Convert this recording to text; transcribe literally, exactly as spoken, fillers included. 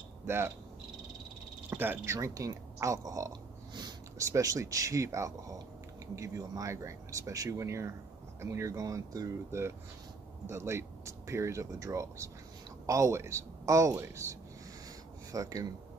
That that drinking alcohol, especially cheap alcohol, can give you a migraine, especially when you're when you're going through the the late periods of withdrawals. Always, always fucking.